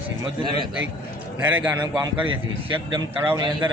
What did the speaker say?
મજૂર નરેગાનું કામ કરીએ છીએ. ચેકડેમ તળાવની અંદર.